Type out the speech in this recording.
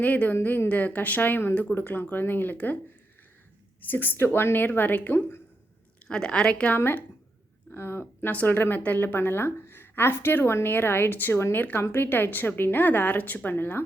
இது வந்து இந்த கஷாயம் வந்து கொடுக்கலாம் குழந்தைங்களுக்கு. 6 to 1 year வரைக்கும் அதை அரைக்காமல் நான் சொல்கிற மெத்தடில் பண்ணலாம். ஆஃப்டர் 1 இயர் ஆயிடுச்சு, 1 இயர் கம்ப்ளீட் ஆயிடுச்சு அப்படின்னா அதை அரைச்சி பண்ணலாம்.